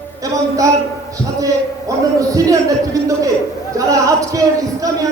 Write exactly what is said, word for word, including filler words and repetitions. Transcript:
এবং তার সাথে অন্যান্য সিনিয়র নেতৃবৃন্দকে, যারা আজকের ইসলামী।